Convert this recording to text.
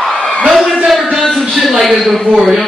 No one's ever done some shit like this before, you know?